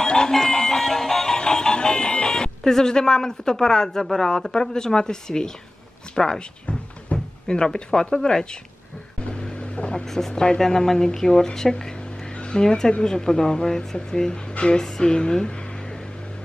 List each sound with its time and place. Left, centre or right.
0.0 s a sound: centre
0.3 s music: centre
6.1 s speech: centre
6.6 s a sound: left
9.2 s vehicle: left
10.0 s speech: centre
14.6 s music: centre